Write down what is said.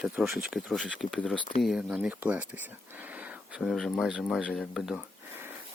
Ще трошечки-трошечки підрости і на них плестися. Ось вони вже майже-майже якби до.